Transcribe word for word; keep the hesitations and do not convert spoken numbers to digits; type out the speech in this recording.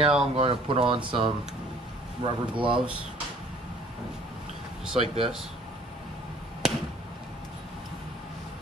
Now I'm going to put on some rubber gloves, just like this.